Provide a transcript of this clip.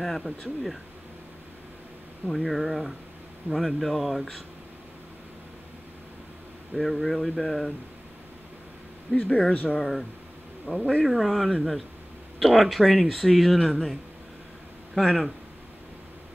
Happen to you when you're running dogs. They're really bad. These bears are later on in the dog training season, and they kind of